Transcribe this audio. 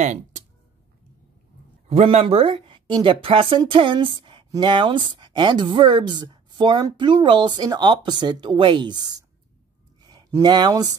Remember, in the present tense, nouns and verbs form plurals in opposite ways. Nouns